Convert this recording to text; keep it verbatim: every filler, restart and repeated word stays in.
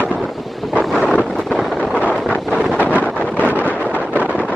(no speech)